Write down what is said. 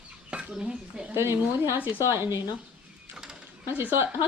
ตัวนี้ให้สิเสร็จ ตัวนี้หมูที่เฮาสิซอยอันนี้เนาะ เฮาสิซอยเฮา